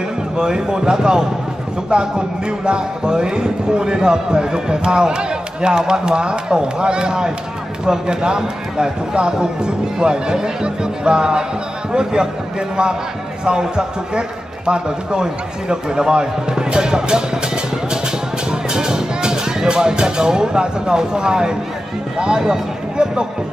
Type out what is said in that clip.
Với môn đá cầu, chúng ta cùng lưu lại với khu liên hợp thể dục thể thao nhà văn hóa tổ 22 phường Nhật Lãm để chúng ta cùng dự buổi lễ và bữa tiệc liên hoan sau trận chung kết. Ban tổ chức tôi xin được gửi lời mời trân trọng nhất. Như vậy trận đấu tại sân cầu số 2 đã được tiếp tục.